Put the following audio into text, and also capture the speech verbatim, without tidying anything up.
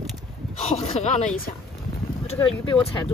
好疼啊！那一下，我这个鱼被我踩住。